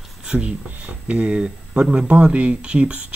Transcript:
次、But my body keeps